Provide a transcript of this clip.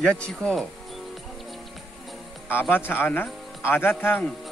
Ia chiko a·ba cha·ana, adatang.